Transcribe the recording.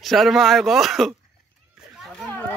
Sharma आएगो।